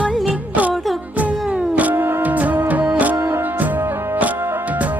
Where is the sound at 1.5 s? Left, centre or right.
Right.